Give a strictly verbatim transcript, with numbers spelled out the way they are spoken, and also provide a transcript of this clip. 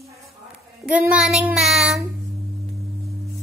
Good morning, ma'am.